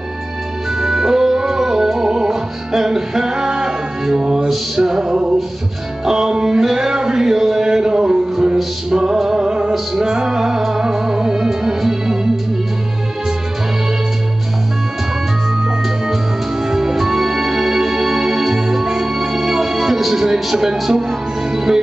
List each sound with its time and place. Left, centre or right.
0.7 s music: centre
6.6 s a sound: centre
7.6 s music: centre
16.6 s music: centre